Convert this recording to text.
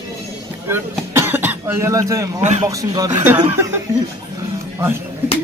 यसलाई चाहिँ अनबक्सिङ गर्दैछ।